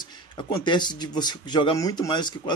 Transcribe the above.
Acontece de você jogar muito mais que 4.